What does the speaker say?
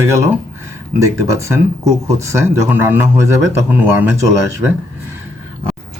হয়ে গেল, দেখতে পাচ্ছেন কুক হচ্ছে। যখন রান্না হয়ে যাবে তখন ওয়ার্মে চলে আসবে।